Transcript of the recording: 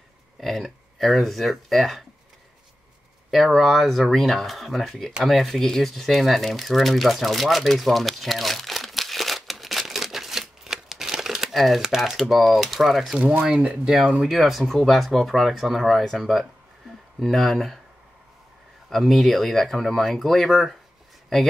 And Arozarena. I'm gonna have to get used to saying that name because we're gonna be busting a lot of baseball on this channel as basketball products wind down. We do have some cool basketball products on the horizon, but none immediately that come to mind. Gleyber. And